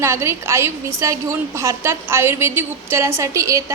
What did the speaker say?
नागरिक आयुष व्हिसा घेऊन भारतात आयुर्वेदिक उपचारांसाठी येत.